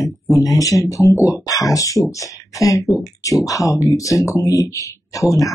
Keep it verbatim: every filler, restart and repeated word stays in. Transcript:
有男生通过爬树翻入九号女生公寓偷拿。